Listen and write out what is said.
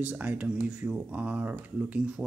This item if you are looking for.